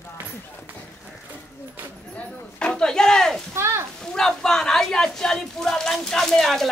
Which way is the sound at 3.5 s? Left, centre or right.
Right.